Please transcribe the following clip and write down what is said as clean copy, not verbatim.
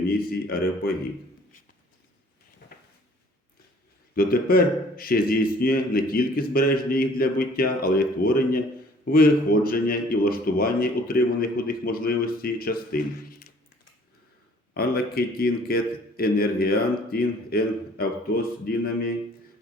Діонісій Ареопагіт. Дотепер ще здійснює не тільки збереження їх для буття, але й творення, виходження і влаштування утриманих у них можливостей частин. Alla και την κατ' ενέργειαν την εν αυτοίς δύναμι.